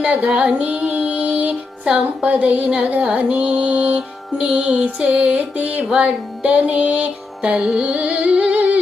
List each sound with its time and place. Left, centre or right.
0.0 s music: right
0.3 s female singing: centre
2.0 s music: right